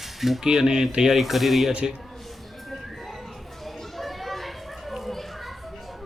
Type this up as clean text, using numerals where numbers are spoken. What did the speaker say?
મૂકી અને તૈયારી કરી રહ્યા છે.